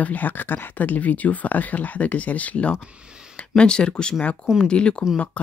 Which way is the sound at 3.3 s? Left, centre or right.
Left.